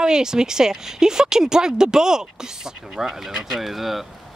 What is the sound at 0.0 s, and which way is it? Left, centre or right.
Speech, centre.